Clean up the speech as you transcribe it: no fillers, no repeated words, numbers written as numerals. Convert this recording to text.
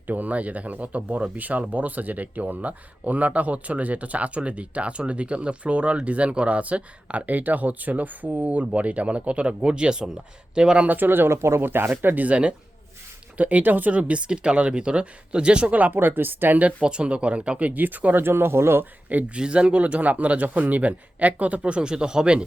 একটি ওড়না, এই যে দেখেন কত বড়, বিশাল বড় সাইজের একটি ওড়না। ওড়নাটা হচ্ছে হলো যেটা হচ্ছে আঁচলের দিকটা, আঁচলের দিকে আপনার ফ্লোরাল ডিজাইন করা আছে। আর এইটা হচ্ছে হলো ফুল বডিটা, মানে কতটা গর্জিয়াস ওড়না। তো এবার আমরা চলে যাবো পরবর্তী আরেকটা ডিজাইনে। তো এইটা হচ্ছে একটু বিস্কিট কালারের ভিতরে। তো যে সকল আপুরা একটু স্ট্যান্ডার্ড পছন্দ করেন, কাউকে গিফট করার জন্য হলেও এই ডিজাইনগুলো যখন আপনারা নেবেন, এক কথা প্রশংসিত হবেনই।